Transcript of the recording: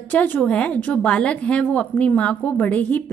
बच्चा जो है, जो बालक है, वो अपनी माँ को बड़े ही